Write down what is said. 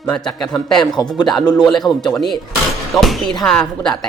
มาจากการทำแต้มของฟุกุดะล้วนๆเลยครับผมจังหวะนี้ก๊อปปีท่าฟุกุดะแตะ